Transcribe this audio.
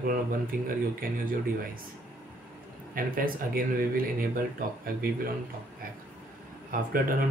One finger you can use your device. And friends, again we will enable TalkBack. We will on TalkBack. After turn on